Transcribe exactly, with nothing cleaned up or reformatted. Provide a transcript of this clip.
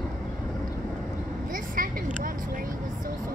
This happened once where he was so so.